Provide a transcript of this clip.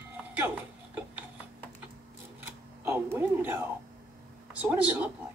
Go. Go. A window. So what does it look like?